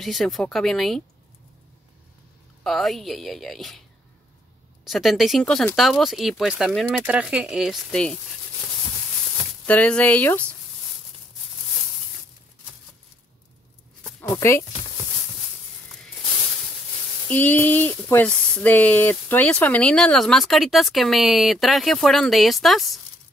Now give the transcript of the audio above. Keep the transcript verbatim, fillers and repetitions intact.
Si se enfoca bien ahí. Ay, ay, ay, ay. setenta y cinco centavos. Y pues también me traje este tres de ellos. Ok. Y pues de toallas femeninas, las más caritas que me traje fueron de estas.